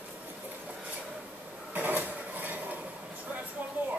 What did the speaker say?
Scratch one more.